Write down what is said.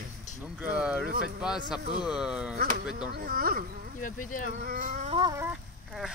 Donc le faites pas, ça peut être dangereux. Il va péter la.